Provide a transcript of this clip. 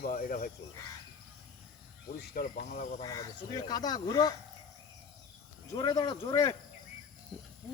বা এটা ভাই চলবে না। পরিষ্কার বাংলা কথা আমার কাছে শুনে ওদিকে কাদা ঘুরো, জোরে দাঁড়ো, জোরে।